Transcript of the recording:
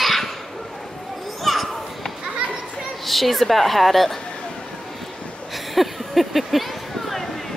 She's about had it.